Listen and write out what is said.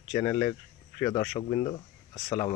চ্যানেলের প্রিয় দর্শকবৃন্দ, আসসালামু।